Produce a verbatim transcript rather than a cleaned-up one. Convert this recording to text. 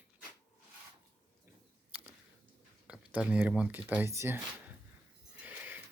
Капітальний ремонт китайці.